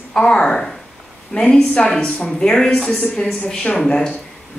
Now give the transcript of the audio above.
Are. Many studies from various disciplines have shown that.